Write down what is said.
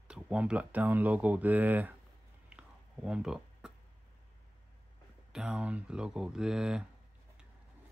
The One Block Down logo there. One Block Down logo there.